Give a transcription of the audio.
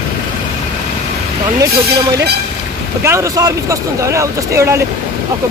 धन्नै ठोकिनँ मैले। गाउँ र सहरबिच कस्तो हुन्छ भने अब जस्तै एउटाले अर्को।